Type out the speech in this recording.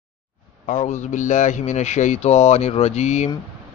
اعوذ باللہ من الشیطان الرجیم۔